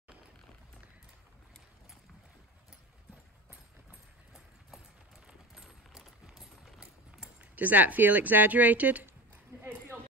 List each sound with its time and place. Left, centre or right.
5.2 s run: centre
7.5 s speech: right